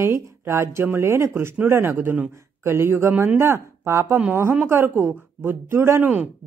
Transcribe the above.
రాజ్యములేని కృష్ణుడనగుదును. కలియుగమంద పాపమోహము కొరకు బుద్ధుడను.